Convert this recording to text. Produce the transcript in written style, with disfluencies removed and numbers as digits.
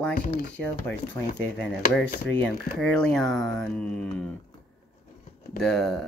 Watching the show for its 25th anniversary. I'm currently on the